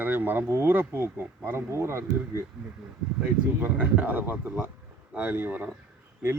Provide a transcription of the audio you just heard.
நிறைய மரம் பூரா பூக்கும், மரம் பூரா இருக்குது. Right, super. அதை பார்த்துடலாம். நாகலிங்க மரம்.